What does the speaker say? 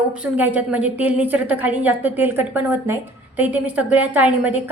उपसून घ्यायच्यात, म्हणजे तेल निचरतं खाली, जास्त तेलकट पण होत नाही. तर इथे मी सगळ्या चाळणीमध्ये.